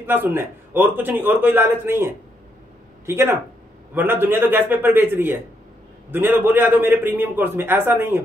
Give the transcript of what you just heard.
इतना सुनना है और कुछ नहीं, और कोई लालच नहीं है, ठीक है ना। वरना दुनिया तो गैस पेपर बेच रही है, दुनिया तो बोले आ जाओ मेरे प्रीमियम कोर्स में, ऐसा नहीं है।